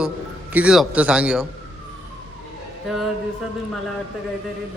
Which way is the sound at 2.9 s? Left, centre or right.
Centre.